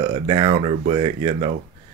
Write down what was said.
A downer, but you know.